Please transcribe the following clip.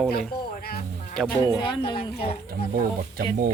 เลย เจ้าโบ จัมโบ้บักจัมโบ้